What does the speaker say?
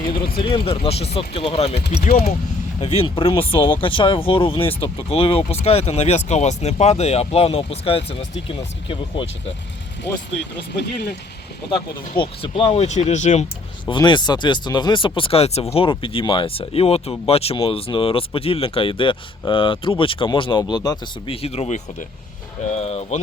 Гідроциліндр на 600 кг підйому. Він примусово качає вгору вниз, тобто, коли ви опускаєте, навіска у вас не падає, а плавно опускається настільки, наскільки ви хочете. Ось стоїть розподільник, отак от вбок це плаваючий режим, вниз, соответственно, вниз опускається, вгору підіймається. І от бачимо, з розподільника йде трубочка, можна обладнати собі гідровиходи. Вони